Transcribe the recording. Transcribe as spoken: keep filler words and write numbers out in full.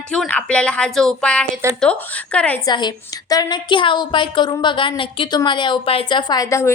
ठेवून आपल्याला हा जो उपाय आहे तर तो करायचा आहे. तर नक्की हा उपाय करून बघा, नक्की तुम्हाला या उपायाचा फायदा होईल.